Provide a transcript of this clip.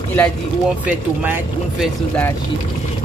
Il a dit où on fait tomate, où on fait sauce d'arachide.